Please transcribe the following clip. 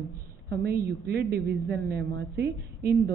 हमें Euclid division lemma से इन।